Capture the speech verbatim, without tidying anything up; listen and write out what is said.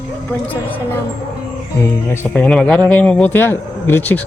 Sponsor sa namo. Hmm, ay sa pa yan. Mag-aral kayo mabuti ha. Grade six.